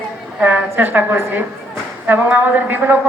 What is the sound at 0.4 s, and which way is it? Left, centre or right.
A man's voice, right.